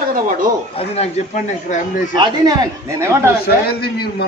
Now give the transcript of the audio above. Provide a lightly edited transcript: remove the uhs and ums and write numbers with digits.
కదా వాడు. అది నాకు చెప్పండి, నేను క్రైమ్ అది నేనేమంటానంటే మీరు.